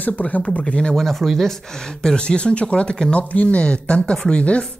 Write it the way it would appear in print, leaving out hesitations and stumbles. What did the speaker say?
Por ejemplo, porque tiene buena fluidez, pero si es un chocolate que no tiene tanta fluidez,